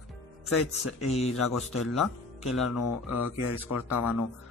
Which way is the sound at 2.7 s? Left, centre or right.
Left.